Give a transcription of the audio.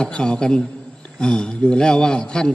ข่าวกัน อยู่แล้วว่าท่าน